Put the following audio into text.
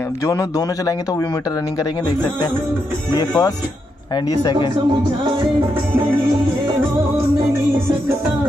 दोनों चलाएंगे तो वो मीटर रनिंग करेंगे, देख सकते हैं ये फर्स्ट एंड ये सेकंड।